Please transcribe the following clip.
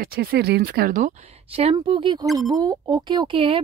अच्छे से रिंस कर दो। शैम्पू की खुशबू ओके ओके है।